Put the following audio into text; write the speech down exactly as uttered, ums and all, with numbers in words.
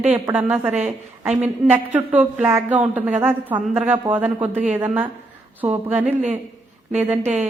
ఎప్పుడన్నా సరే I mean neck చుట్టూ బ్లాక్గా ఉంటుంది కదా, అది తొందరగా పోదని కొద్దిగా ఏదన్నా సోప్ కానీ లే లేదంటే.